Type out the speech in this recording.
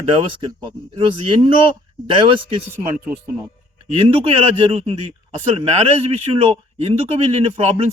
డైవర్స్కి వెళ్ళిపోతుంది. ఈరోజు ఎన్నో డైవర్స్ కేసెస్ మనం చూస్తున్నాం. ఎందుకు ఎలా జరుగుతుంది? అసలు మ్యారేజ్ విషయంలో ఎందుకు వీళ్ళు ఇన్ని ప్రాబ్లమ్స్?